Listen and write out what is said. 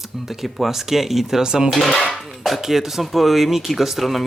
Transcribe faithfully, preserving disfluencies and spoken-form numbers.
Takie płaskie i teraz zamówiłem takie, to są pojemniki gastronomiczne.